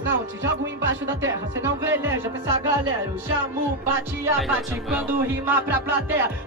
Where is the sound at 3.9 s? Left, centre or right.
Centre.